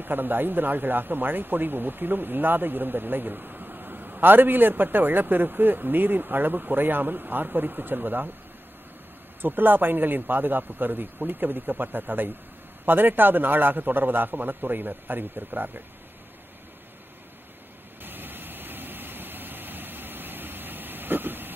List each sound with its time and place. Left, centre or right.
0.0 s speech: right
9.4 s speech: right
18.0 s vehicle: right